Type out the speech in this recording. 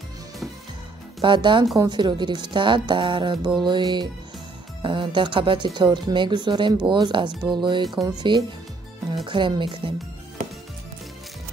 Баъдан конфиро гирифта дар болои, дар қабати торт мегузорем, боз аз болои конфи крем мекунем.